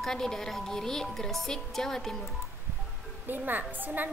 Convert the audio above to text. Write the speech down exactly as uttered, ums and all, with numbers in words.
Di daerah Giri, Gresik, Jawa Timur. lima. Sunan.